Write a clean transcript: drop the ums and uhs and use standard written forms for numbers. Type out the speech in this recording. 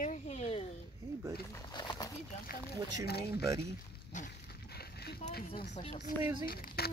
Hey, buddy. What's your name, buddy? Lizzie.